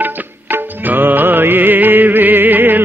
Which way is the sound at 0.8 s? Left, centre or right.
Right.